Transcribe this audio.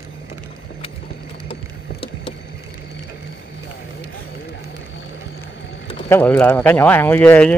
Cá bự lại mà cá nhỏ ăn mới ghê chứ.